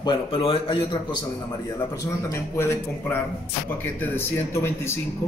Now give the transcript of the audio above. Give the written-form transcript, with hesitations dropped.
Bueno, pero hay otra cosa, Lina María. La persona también puede comprar un paquete de 125.